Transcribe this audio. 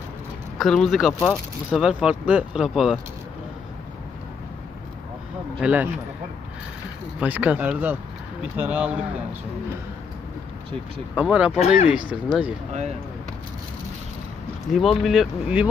Kırmızı kafa, bu sefer farklı rapala. Helal. Başkan. Erdal bir tane aldık yani sonunda. Çek çek. Ama rapalayı değiştirdin hacı. Aynen. Limon.